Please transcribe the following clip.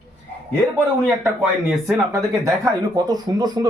এরপরে উনি একটা কয়েন নিয়ে এসেছেন, আপনাদেরকে দেখাই উনি কত সুন্দর সুন্দর।